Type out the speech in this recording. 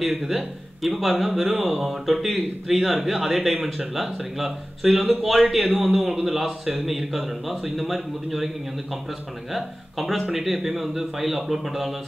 இருக்குது. இப்போ பாருங்க, வெறும் 23 தான் இருக்குது அதே டைமென்ஷனில், சரிங்களா? ஸோ இதில் வந்து குவாலிட்டி எதுவும் வந்து உங்களுக்கு வந்து லாஸஸ் எதுவுமே இருக்காது நண்பா. ஸோ இந்த மாதிரி முடிஞ்ச வரைக்கும் நீங்கள் வந்து கம்ப்ரஸ் பண்ணுங்க. கம்ப்ரஸ் பண்ணிட்டு எப்பயுமே வந்து ஃபைல் அப்லோட் பண்ணுறதா இருந்தாலும்.